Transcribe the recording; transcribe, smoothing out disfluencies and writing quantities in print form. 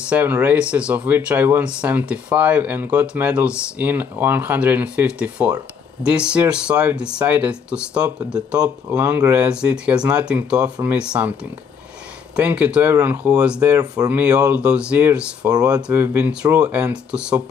Races, of which I won 75 and got medals in 154. This year, so I've decided to stop the top longer as it has nothing to offer me something. Thank you to everyone who was there for me all those years, for what we've been through and to support.